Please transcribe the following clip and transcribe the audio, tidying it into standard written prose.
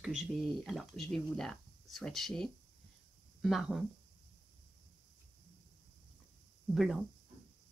Que je vais, alors je vais vous la swatcher. Marron, blanc.